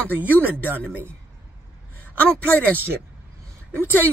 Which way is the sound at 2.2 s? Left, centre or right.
Left.